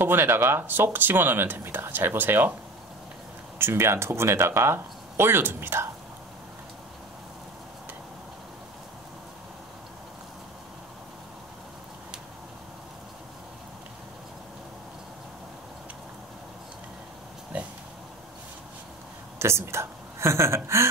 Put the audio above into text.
토분에다가 쏙 집어넣으면 됩니다. 잘 보세요. 준비한 토분에다가 올려둡니다. 네, 됐습니다.